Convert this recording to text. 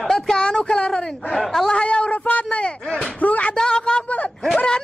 Dadka aanu kala rarin, Allahayow rafaadnaye, ruugcaddaa aqoon badan.